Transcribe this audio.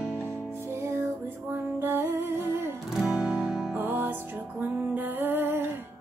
Filled with wonder, awestruck wonder.